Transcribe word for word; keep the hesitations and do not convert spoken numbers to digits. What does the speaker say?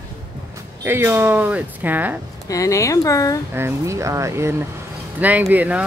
Hey y'all, it's Kat. And Amber. And we are in Da Nang, Vietnam.